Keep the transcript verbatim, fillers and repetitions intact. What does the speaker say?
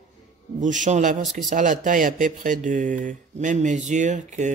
bouchon là parce que ça a la taille à peu près de même mesure que.